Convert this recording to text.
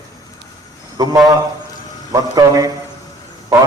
డుమ్మా మత్కామి.